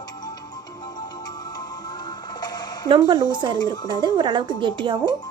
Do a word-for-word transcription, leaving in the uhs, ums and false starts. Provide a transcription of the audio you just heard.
ரொம்ப லூஸாக இருந்துடக்கூடாது, ஓரளவுக்கு கெட்டியாகவும்.